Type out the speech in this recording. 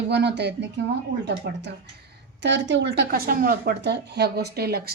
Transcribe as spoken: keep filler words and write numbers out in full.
बनवता येत नाही किंवा उलटं पडतं. तर ते उलटं कशामुळं पडतं ह्या गोष्टी लक्षात.